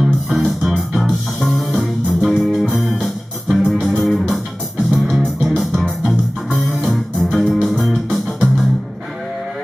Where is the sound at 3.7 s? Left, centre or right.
Centre.